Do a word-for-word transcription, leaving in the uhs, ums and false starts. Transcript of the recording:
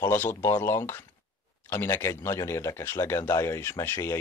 Palazott barlang, aminek egy nagyon érdekes legendája és meséje.